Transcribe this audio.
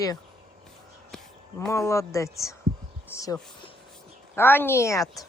Молодець. Все. А нет.